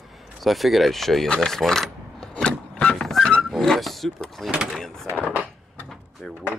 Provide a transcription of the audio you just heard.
So I figured I'd show you this one. You can see them both. They're super clean on the inside. They're wood.